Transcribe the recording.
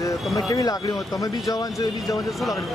તમને કેવી લાગણી હોય? તમે બી જવાન છો, એ બી જવાન છે, શું લાગણી?